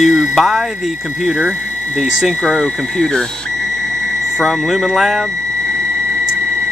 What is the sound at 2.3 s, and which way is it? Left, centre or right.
Speech, centre.